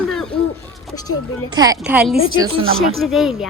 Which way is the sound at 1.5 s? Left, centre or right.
Centre.